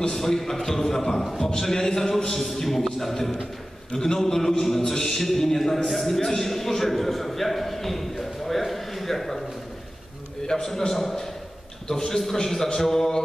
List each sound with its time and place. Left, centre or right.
0.1 s a man's voice: centre
10.4 s a man's voice: centre